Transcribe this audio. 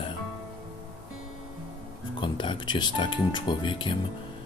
W kontakcie z takim człowiekiem.